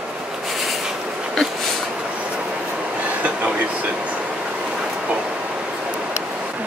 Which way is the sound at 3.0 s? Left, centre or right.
Right.